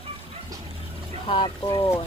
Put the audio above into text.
Hapon.